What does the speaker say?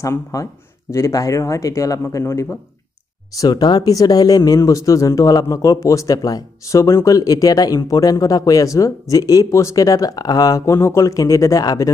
আছাম হয়। যদি বাহিৰৰ হয়, তেতিয়াহ'লে আপোনালোকে ন' দিব। চ' তাৰপিছত আহিলে মেইন বস্তু, যোনটো হ'ল আপোনালোকৰ পষ্ট এপ্লাই। চ' বন্ধুসকল, এতিয়া এটা ইম্পৰ্টেণ্ট কথা কৈ আছোঁ যে এই পষ্টকেইটাত কোনসকল কেণ্ডিডেটে আবেদন।